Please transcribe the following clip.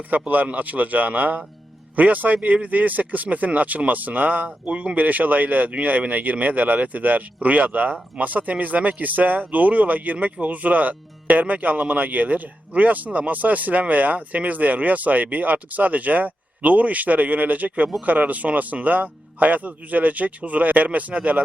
Kapıların açılacağına, rüya sahibi evli değilse kısmetinin açılmasına, uygun bir eş adayıyla dünya evine girmeye delalet eder. Rüyada masa temizlemek ise doğru yola girmek ve huzura ermek anlamına gelir. Rüyasında masa silen veya temizleyen rüya sahibi artık sadece doğru işlere yönelecek ve bu kararı sonrasında hayatı düzelecek, huzura ermesine delalet.